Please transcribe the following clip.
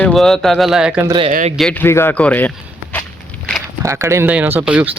ಹೋಗೋಕ್ಕಾಗಲ್ಲ, ಯಾಕಂದರೆ ಗೇಟ್ ಬೀಗ ಹಾಕೋರೆ. ಆ ಕಡೆಯಿಂದ ಇನ್ನೊಂದು ಸ್ವಲ್ಪ ವ್ಯೂಸ್.